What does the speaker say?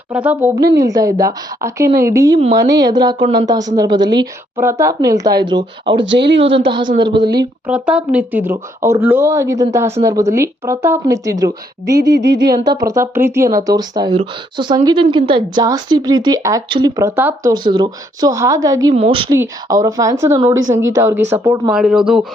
ಪ್ರತಾಪ್ ಒಬ್ಬನೇ ನಿಲ್ತಾ ಇದ್ದ. ಆಕೆನ ಇಡೀ ಮನೆ ಎದುರು ಹಾಕೊಂಡಂತಹ ಸಂದರ್ಭದಲ್ಲಿ ಪ್ರತಾಪ್ ನಿಲ್ತಾ ಇದ್ರು. ಅವ್ರು ಜೈಲಿಗೆ ಹೋದಂತಹ ಸಂದರ್ಭದಲ್ಲಿ ಪ್ರತಾಪ್ ನಿಂತಿದ್ರು. ಅವ್ರು ಲೋ ಆಗಿದ್ದಂತಹ ಸಂದರ್ಭದಲ್ಲಿ ಪ್ರತಾಪ್ ನಿಂತಿದ್ರು. ದೀದಿ ದೀದಿ ಅಂತ ಪ್ರತಾಪ್ ಪ್ರೀತಿಯನ್ನು ತೋರಿಸ್ತಾ ಇದ್ರು. ಸೊ ಸಂಗೀತನ್ಕಿಂತ ಜಾಸ್ತಿ ಪ್ರೀತಿ ಆ್ಯಕ್ಚುಲಿ ಪ್ರತಾಪ್ ತೋರಿಸಿದ್ರು. ಸೊ ಹಾಗಾಗಿ ಮೋಸ್ಟ್ಲಿ ಅವರ ಫ್ಯಾನ್ಸನ್ನು ನೋಡಿ ಸಂಗೀತ ಅವ್ರಿಗೆ ಸಪೋರ್ಟ್ ಮಾಡಿರೋದು.